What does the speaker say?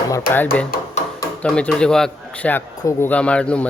અમારા પાયલબેન. તો મિત્રો દેખો, આ છે આખું ગોગા મહારાજનું.